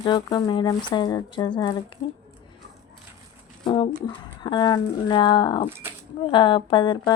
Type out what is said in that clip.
Joke medium size వచ్చేసరికి 10 రూపాయలు.